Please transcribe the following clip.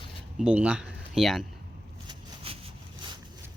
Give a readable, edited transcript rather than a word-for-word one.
Bunga. Yan.